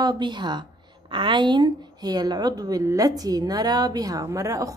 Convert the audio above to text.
بها. عين هي العضو التي نرى بها. مرة أخرى.